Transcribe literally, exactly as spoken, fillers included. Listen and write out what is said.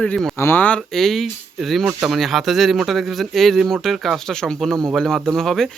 Remote, আমার এই রিমোটটা মানে হাতে যে রিমোটটা দেখতে পাচ্ছেন, এই রিমোটের কাজটা সম্পূর্ণ মোবাইলের মাধ্যমে হবে।